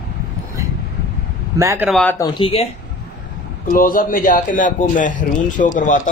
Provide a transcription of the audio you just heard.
मैं करवाता हूँ, ठीक है। क्लोजअप में जाके मैं आपको महरून शो करवाता।